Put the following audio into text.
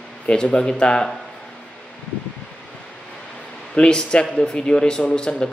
Oke, coba kita please check the video resolution the.